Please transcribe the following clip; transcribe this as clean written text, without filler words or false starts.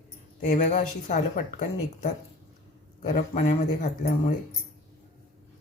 ते बघा, अशी सालं पटकन निघतात गरम पाण्यामध्ये घातल्यामुळे.